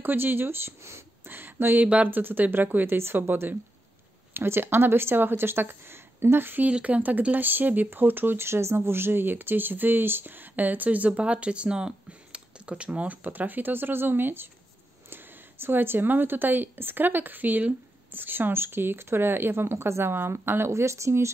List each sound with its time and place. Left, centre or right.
0.0 s speech: right
6.7 s speech: right